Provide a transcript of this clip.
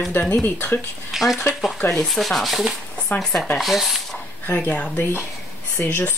Vous donner des trucs. Un truc pour coller ça tantôt sans que ça paraisse. Regardez, c'est juste.